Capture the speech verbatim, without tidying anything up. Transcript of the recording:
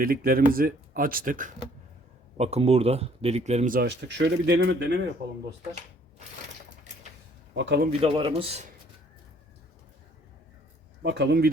Deliklerimizi açtık. Bakın burada deliklerimizi açtık. Şöyle bir deneme deneme yapalım dostlar. Bakalım vidalarımız. Bakalım.